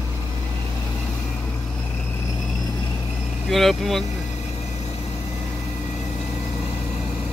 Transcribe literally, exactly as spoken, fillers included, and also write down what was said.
You wanna open one?